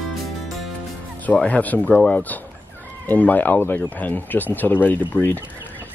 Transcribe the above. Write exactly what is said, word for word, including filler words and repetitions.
So I have some grow outs in my olive egger pen just until they're ready to breed.